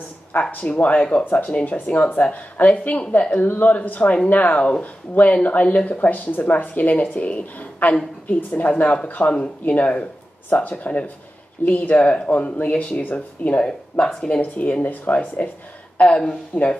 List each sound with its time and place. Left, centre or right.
0.3 s speech: left
13.6 s speech: centre
16.5 s speech: left